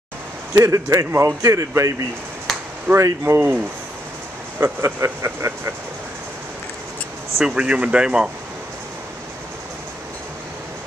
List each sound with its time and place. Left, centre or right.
0.6 s speech: right
4.6 s speech: right
7.3 s speech: centre